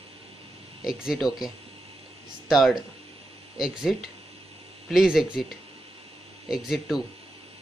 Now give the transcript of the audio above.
Exit. Okay. Third exit, please exit. Exit 2.